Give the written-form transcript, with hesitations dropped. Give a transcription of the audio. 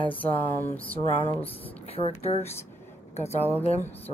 Has Serrano's characters. Got all of them.